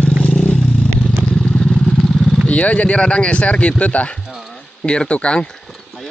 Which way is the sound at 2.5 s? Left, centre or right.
Left.